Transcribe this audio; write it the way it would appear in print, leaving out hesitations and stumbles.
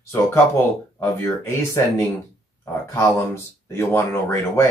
So a couple of your ascending columns that you'll want to know right away.